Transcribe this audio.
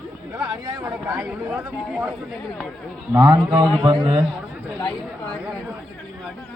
நான்காவது பந்து.